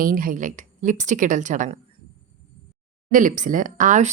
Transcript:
Main highlight lipstick ഇടൽ ചടങ്ങ്. എന്റെ ലിപ്സിൽ ആയുഷ്.